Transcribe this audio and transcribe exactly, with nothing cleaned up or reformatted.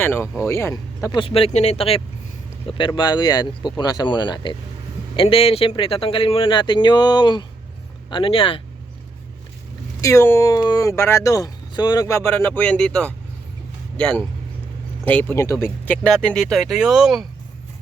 Yan, oh, oh, yan. Tapos balik nyo na yung takip. So, pero bago yan, pupunasan muna natin. And then, syempre, tatanggalin muna natin yung ano niya, yung barado. So, nagbabara na po yan dito. Diyan. Naipon yung tubig. Check natin dito. Ito yung